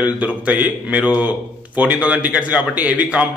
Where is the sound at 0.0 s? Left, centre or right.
Centre.